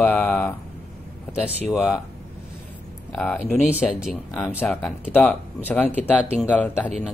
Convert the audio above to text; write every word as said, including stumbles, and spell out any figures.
Watashi wa uh, Indonesia jin. Uh, misalkan kita misalkan kita tinggal tah di.